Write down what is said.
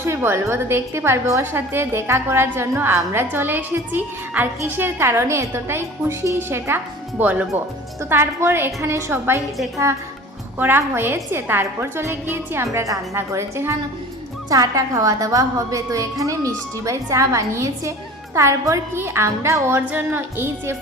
বলবো। তো দেখতে পারবে ওর সাথে দেখা করার জন্য আমরা চলে এসেছি, আর কিসের কারণে এতটাই খুশি সেটা বলবো। তো তারপর এখানে সবাই দেখা করা হয়েছে, তারপর চলে গিয়েছি আমরা রান্নাঘরে, যেখানে চাটা খাওয়া দাওয়া হবে। তো এখানে মিষ্টি ভাই চা বানিয়েছে। তারপর কি আমরা ওর জন্য এই যে